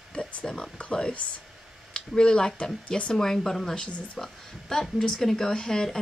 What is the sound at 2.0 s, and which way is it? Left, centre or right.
Speech, centre.